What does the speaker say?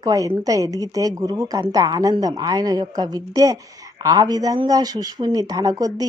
ఎంత ఎదిగితే గురువుకు అంత ఆనందం. ఆయన యొక్క విద్య ఆ విధంగా శిష్యుని తన కొద్దీ.